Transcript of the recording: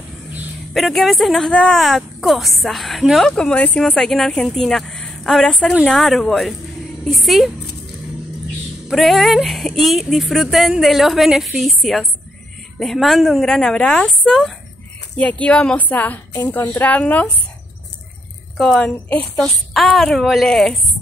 Pero que a veces nos da cosa, ¿no? Como decimos aquí en Argentina, abrazar un árbol. Y sí, prueben y disfruten de los beneficios. Les mando un gran abrazo y aquí vamos a encontrarnos con estos árboles.